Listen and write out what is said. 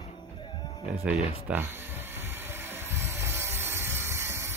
Ese ya está.